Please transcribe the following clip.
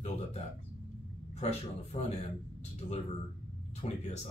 Build up that pressure on the front end to deliver 20 PSI.